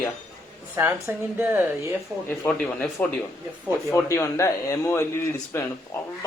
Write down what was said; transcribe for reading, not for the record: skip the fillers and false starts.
സാംസങ്ങിന്റെ A40. A41, F41. F41. F41-ന്റെ AMOLED display ആണ്. വളരെ.